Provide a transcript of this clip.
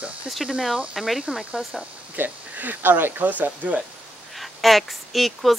Mr. DeMille, I'm ready for my close-up. Okay. All right, close up. Do it. X equals